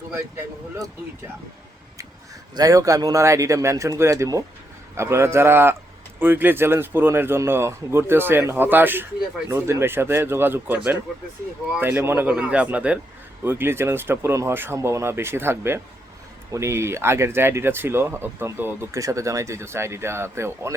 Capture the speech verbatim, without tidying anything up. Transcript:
Dubai time হলো দুইটা। যাই হোক, আমি ওনার আইডিটা মেনশন করে দিব। আপনারা যারা উইকলি চ্যালেঞ্জ পূরণের জন্য ঘুরতেছেন হতাশ, নুরুদ্দিন ভাইয়ের সাথে যোগাযোগ করবেন। তাইলে মনে করবেন যে আপনাদের উইকলি চ্যালেঞ্জটা পূরণ হওয়ার সম্ভাবনা বেশি থাকবে। উনি আগের যে আইডিটা ছিল, অত্যন্ত দুঃখের সাথে জানাইতে হইতেছে, আইডিটাতে অনেক।